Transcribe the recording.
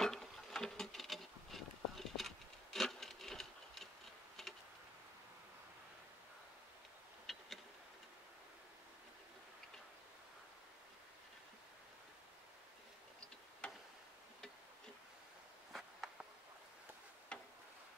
(no speech)